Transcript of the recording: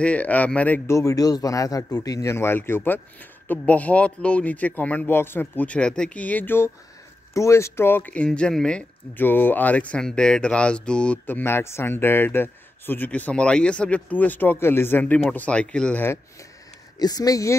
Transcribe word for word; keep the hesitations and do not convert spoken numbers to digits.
थे। मैंने एक दो वीडियोस बनाया था टूटी इंजन ऑयल के ऊपर, तो बहुत लोग नीचे कमेंट बॉक्स में पूछ रहे थे कि ये जो two stroke engine में जो are x hundred, Rajdoot, Max hundred, Suzuki Samurai, ये सब जो two stroke legendary motorcycle है, इसमें ये।